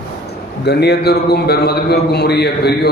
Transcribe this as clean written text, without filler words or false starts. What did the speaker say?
கண்ணியத்திற்கும் பெருமதிப்பிற்கும் உரிய பெரியோர்.